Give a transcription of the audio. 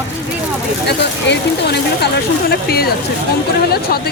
দেখো, এর কিন্তু অনেকগুলো কালার তোমরা পেয়ে যাচ্ছে, কম করে হলেও 6 থেকে।